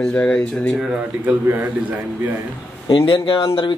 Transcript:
मिल जाएगा इजीली। अच्छे अच्छे आर्टिकल भी आए हैं, डिज़ाइन भी आए हैं। इंडियन के अंदर भी।